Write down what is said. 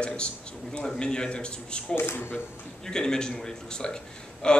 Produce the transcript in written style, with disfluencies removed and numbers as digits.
items. So we don't have many items to scroll through, but you can imagine what it looks like.